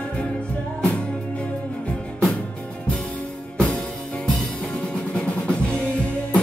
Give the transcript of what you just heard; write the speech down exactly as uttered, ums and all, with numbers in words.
Just you. See.